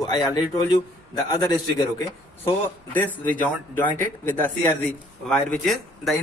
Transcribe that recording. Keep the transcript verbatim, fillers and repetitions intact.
I already told you, the other is trigger. Okay, so this we joint, joint it with the C R Z wire, which is the